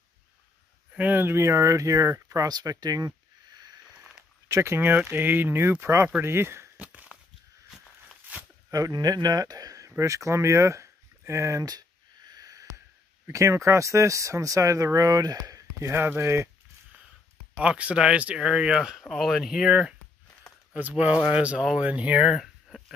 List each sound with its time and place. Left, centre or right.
0.9 s speech: right
4.5 s speech: right
6.8 s a sound: right
8.3 s a sound: right
8.7 s speech: right
11.6 s a sound: right
13.3 s speech: right
15.8 s speech: right
17.6 s speech: centre
18.9 s speech: centre
20.7 s speech: centre
22.3 s a sound: centre